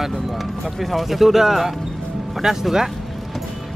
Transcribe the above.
Aduh, Mbak. Tapi sausnya itu udah pedas tuh, Kak.